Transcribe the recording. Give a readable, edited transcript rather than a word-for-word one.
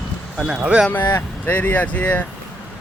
અને હવે અમે જઈ રહ્યા છીએ.